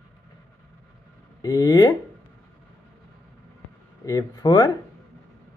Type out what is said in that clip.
A, F for.